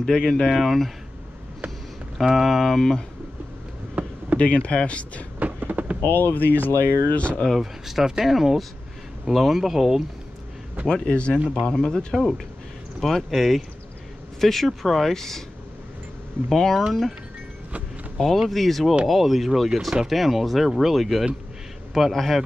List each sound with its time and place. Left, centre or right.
0.0 s speech: centre
0.6 s speech: centre
2.1 s speech: centre
4.0 s basketball bounce: right
4.4 s speech: left
5.4 s a sound: right
6.0 s speech: left
7.2 s speech: left
7.4 s speech: centre
11.1 s speech: left; by 15.4 s centre
16.4 s speech: centre
18.1 s speech: centre